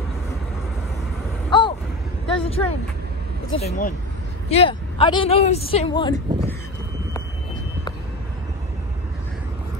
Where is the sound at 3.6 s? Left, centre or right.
Left.